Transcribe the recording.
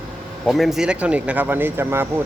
ผม MC Electronic นะครับ วันนี้จะมาพูด